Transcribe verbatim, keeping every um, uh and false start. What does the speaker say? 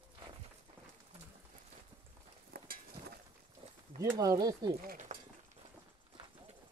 Γύρνα, Ορέστη.